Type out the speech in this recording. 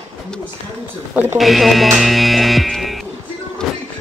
For the bloody hell mark.